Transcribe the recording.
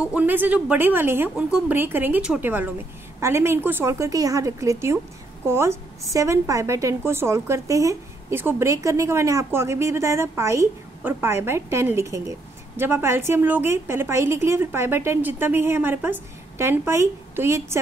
तो उनमें से जो बड़े वाले हैं उनको हम ब्रेक करेंगे छोटे वालों में। पहले मैं इनको सॉल्व करके यहाँ रख लेती हूँ। Cos 7 pi by 10 को सॉल्व करते हैं। इसको ब्रेक करने का मैंने आपको आगे भी बताया था, पाई और पाई बाय 10 लिखेंगे। जब आप एलसीएम लोगे, पहले पाई लिख लिया, फिर पाई बाय 10 जितना भी है हमारे पास 10 पाई, तो ये।